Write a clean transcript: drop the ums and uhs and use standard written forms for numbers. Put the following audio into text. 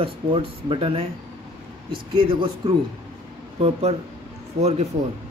Sports button है। इसके देखो स्क्रू प्रॉपर 4 के 4।